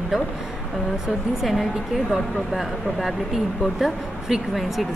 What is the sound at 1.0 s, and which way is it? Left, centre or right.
A woman's voice, centre.